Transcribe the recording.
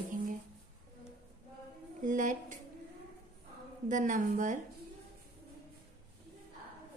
लिखेंगे, let the number।